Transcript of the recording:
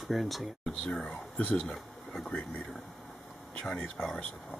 Experiencing it. Zero. This isn't a great meter. Chinese power supply.